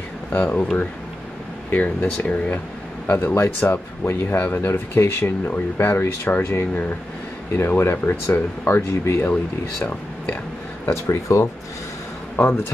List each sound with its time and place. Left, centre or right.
0.3 s speech: left
1.7 s speech: left
4.0 s speech: left
8.6 s speech: left
10.9 s speech: left
12.4 s speech: left